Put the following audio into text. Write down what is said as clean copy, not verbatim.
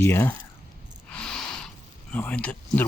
Є. Давайте.